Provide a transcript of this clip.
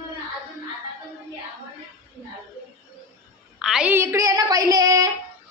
आई, इकडे ये ना पहिले.